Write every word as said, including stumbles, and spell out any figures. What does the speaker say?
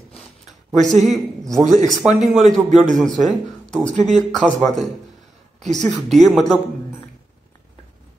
वैसे ही वो जो एक्सपांडिंग वाले जो बियॉन्ड जोन्स है, तो उसमें भी एक खास बात है कि सिर्फ डी ए मतलब।